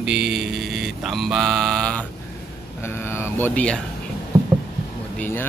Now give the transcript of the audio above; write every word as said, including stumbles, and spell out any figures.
Ditambah eh, body ya, bodinya.